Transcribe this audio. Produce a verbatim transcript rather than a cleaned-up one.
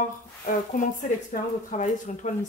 Euh, commencer l'expérience de travailler sur une toile.